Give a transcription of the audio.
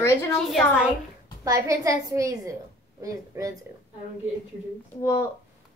Original song by Princess Rizu. Rizu. I don't get introduced. Well.